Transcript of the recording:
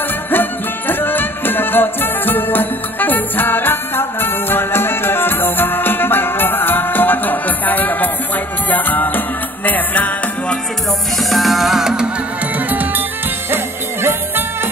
คนที่เจริญที่เราขอเชิญชวนบูชารักเจ้านางนวลและไม่เจอสิลมไม่ขอห่างขอถอดดวงใจและบอกไว้ทุกอย่างแนบนางดวงสิ้นลมปรา